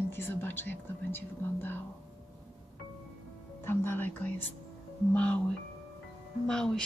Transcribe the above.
Zobaczę, jak to będzie wyglądało. Tam daleko jest mały, mały.